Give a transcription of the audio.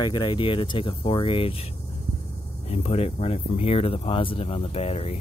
A good idea to take a 4 gauge and run it from here to the positive on the battery.